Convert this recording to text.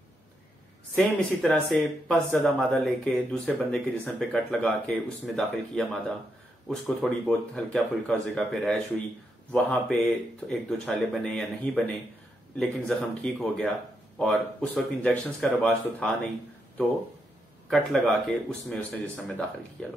Same इसी तरह से पस ज़्यादा मादा लेके दूसरे बंदे के जिस्म पे कट लगा के उसमें दाखिल किया मादा, उसको थोड़ी बहुत हल्का फुल्का जगह पे रैश हुई, वहां पे तो एक दो छाले बने या नहीं बने, लेकिन जख्म ठीक हो गया। और उस वक्त इंजेक्शंस का रिवाज तो था नहीं, तो कट लगा के उसमें उसने जिस्म में दाखिल किया।